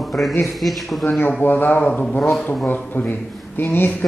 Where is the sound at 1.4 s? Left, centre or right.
Left.